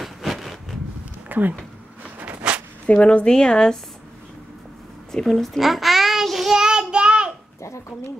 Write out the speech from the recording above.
Come on. Say buenos días. Say buenos días. Dada, come.